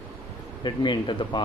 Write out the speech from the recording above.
Let me enter the